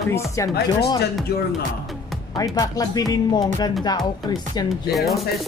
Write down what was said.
Christian Ay, Dior. Christian Dior nga. Ay, bakla, bilhin mo. Ang ganda, oh, Christian Dior. Eh, anong size?